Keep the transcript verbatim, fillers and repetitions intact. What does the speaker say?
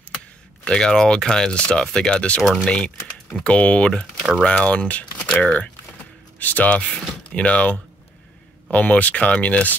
They got all kinds of stuff. They got this ornate gold around their stuff, you know, almost communist.